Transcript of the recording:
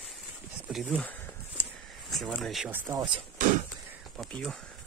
Сейчас приду, если вода еще осталась, попью.